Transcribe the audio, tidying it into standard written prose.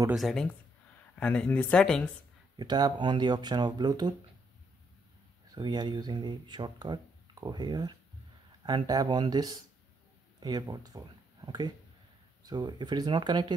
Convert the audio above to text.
Go to settings, and in the settings you tap on the option of Bluetooth. So we are using the shortcut, go here and tap on this AirPods 4. Okay, so if it is not connected,